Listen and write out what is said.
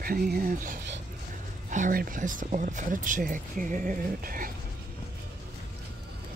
Pants. I already placed the order for the jacket.